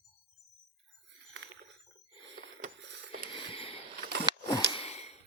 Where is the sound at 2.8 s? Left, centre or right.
Right.